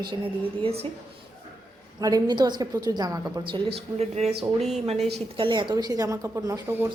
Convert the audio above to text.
মেশিনে দিয়ে দিয়েছি। আর এমনিতেও আজকে প্রচুর জামা কাপড়, ছেলের স্কুলের ড্রেস, ওরই মানে শীতকালে এত বেশি জামা কাপড় নষ্ট করছে।